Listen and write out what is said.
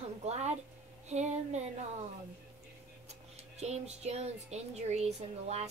I'm glad him and James Jones' injuries in the last